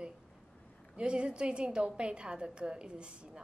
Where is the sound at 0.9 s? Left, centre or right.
Right.